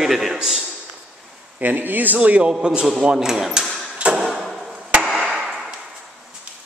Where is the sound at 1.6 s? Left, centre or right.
Right.